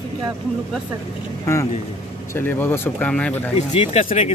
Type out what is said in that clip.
तो क्या हम लोग कर सकते हैं। हाँ जी। चलिए, बहुत बहुत शुभकामनाएं, बधाई। इस जीत का श्रेय।